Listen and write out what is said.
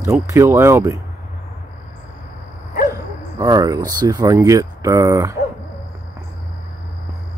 Don't kill Albie. Alright, let's see if I can get